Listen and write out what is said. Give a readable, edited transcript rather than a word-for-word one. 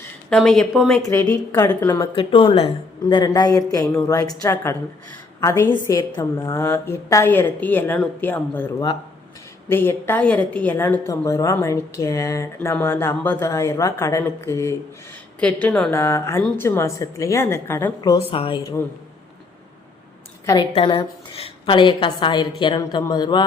நம்ம எப்போவுமே கிரெடிட் கார்டுக்கு நம்ம கட்டுவோம்ல இந்த 2500 ரூவா எக்ஸ்ட்ரா கடன், அதையும் சேர்த்தோம்னா 8750 ரூபா. இந்த 8750 ரூபா மணிக்க நம்ம அந்த 50,000 ரூபா கடனுக்கு கெட்டுனோன்னா 5 மாதத்துலேயே அந்த கடன் க்ளோஸ் ஆயிரும். கரெக்ட் தானே? பழைய காசு 1250 ரூபா.